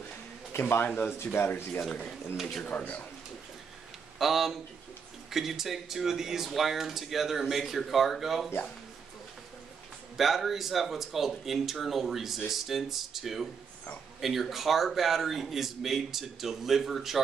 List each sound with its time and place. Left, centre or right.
0.5 s speech: left
0.8 s speech: left
1.2 s speech: left
1.8 s speech: centre
2.6 s speech: left
4.2 s speech: centre
10.1 s speech: centre